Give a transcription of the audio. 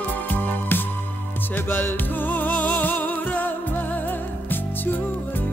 제발 돌아와 주어요.